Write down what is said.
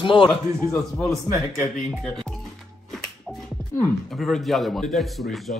Small, but this is a small snack, I think. I prefer the other one. The texture is just